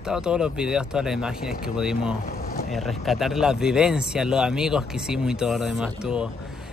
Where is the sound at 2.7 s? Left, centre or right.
Centre.